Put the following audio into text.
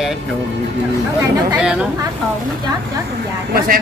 Đây nó thấy nó cũng hết hồn, nó chết, chết con già. Mà xe.